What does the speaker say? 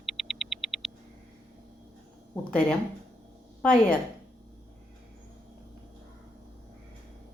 ഉത്തരം പയർ.